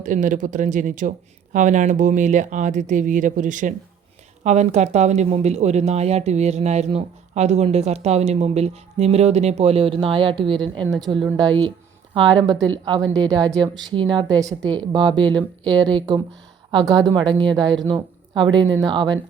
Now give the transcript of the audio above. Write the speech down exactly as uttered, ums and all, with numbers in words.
എന്നൊരു പുത്രൻ ജനിച്ചു. അവനാണ് ഭൂമിയിലെ ആദ്യത്തെ വീരപുരുഷൻ. അവൻ കർത്താവിന്റെ മുമ്പിൽ ഒരു നായാട്ടുവീരനായിരുന്നു. അതുകൊണ്ട് കർത്താവിന്റെ മുമ്പിൽ നിമ്രോദിനെപ്പോലെ ഒരു നായാട്ടുവീരൻ എന്ന ചൊല്ലുണ്ടായി. ആരംഭത്തിൽ അവന്റെ രാജ്യം ഷീനാർ ദേശത്തെ ബാബേലും ഏറേക്കും അക്കാദുമടങ്ങിയതായിരുന്നു. അവിടെനിന്ന് അവൻ.